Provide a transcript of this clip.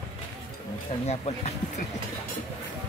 Misalnya pun.